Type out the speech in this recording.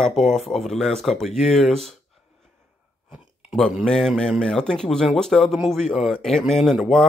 Off over the last couple of years. But man, man, man, I think he was in, what's the other movie? Ant-Man and the Wasp.